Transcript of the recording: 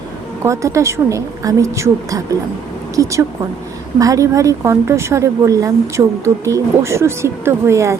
কথাটা শুনে আমি চুপ থাকলাম কিছুক্ষণ। ভারী ভারী কণ্ঠস্বরে বললাম, চোখ দুটি অশ্রুসিক্ত হয়ে আছে।